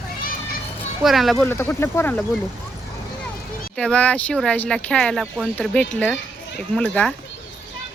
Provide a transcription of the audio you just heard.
पोरांना बोललो तर कुठल्या पोरांना बोलू? ते बघा, शिवराजला खेळायला कोण तर भेटलं, एक मुलगा.